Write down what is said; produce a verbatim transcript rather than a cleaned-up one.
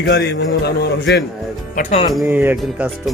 গাড়ি মোহাম্মদ আনোয়ার হোসেন পাঠান। উনি একজন কাস্টমার।